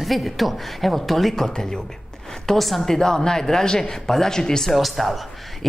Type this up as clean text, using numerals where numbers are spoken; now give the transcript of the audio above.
Vidi to, evo toliko te ljubim. To sam ti dao najdraže, pa dat ću ti sve ostalo. I